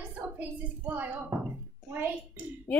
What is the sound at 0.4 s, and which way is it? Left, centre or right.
A child's voice, right.